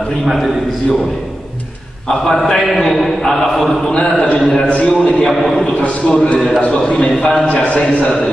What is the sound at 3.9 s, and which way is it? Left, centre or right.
Speech, left.